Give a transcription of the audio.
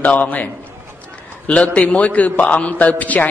ដងឯង។ លើកទី1 គឺព្រះអង្គទៅផ្ចាញ់